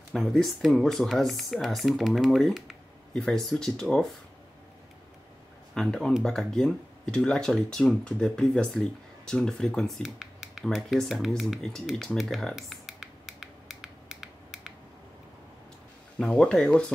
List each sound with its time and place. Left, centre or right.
0.1 s speech: centre
5.8 s speech: centre
10.0 s speech: centre
12.5 s a sound: centre
16.2 s speech: centre